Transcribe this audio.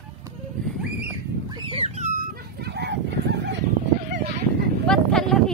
बदकांना.